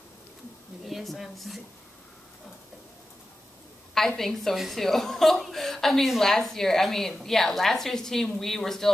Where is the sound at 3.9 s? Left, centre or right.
Centre.